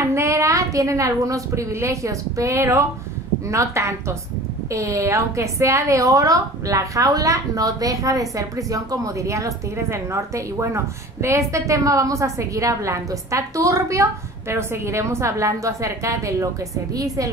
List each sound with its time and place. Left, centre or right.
0.0 s a woman's voice: right